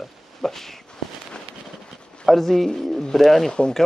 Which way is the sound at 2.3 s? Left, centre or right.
Centre.